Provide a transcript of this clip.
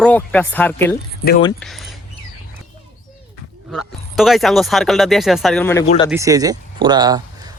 বড় একটা সার্কেল দেখুন। তো গাইস আঙ্গো সার্কেলটা দিয়ে সার্কেল মানে গোলটা দিছি, এই যে পুরা।